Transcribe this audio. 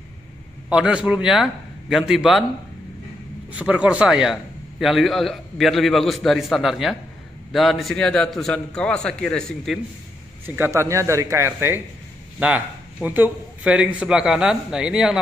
Owner sebelumnya ganti ban Super Corsa ya, yang lebih, biar lebih bagus dari standarnya. Dan di sini ada tulisan Kawasaki Racing Team, singkatannya dari KRT. Nah, untuk fairing sebelah kanan, nah ini yang